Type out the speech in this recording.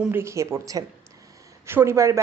হুমড়ি খেয়ে পড়ছেন। শনিবার।